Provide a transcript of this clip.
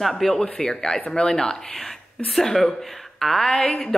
Not built with fear, guys. I'm really not. So I